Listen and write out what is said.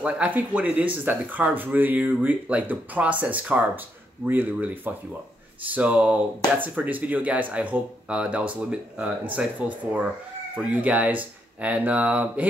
Like, I think what it is is that the carbs really, really, like the processed carbs really, really fuck you up. So that's it for this video, guys. I hope that was a little bit insightful for you guys. And hey,